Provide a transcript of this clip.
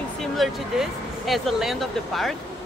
Similar to this as the land of the park.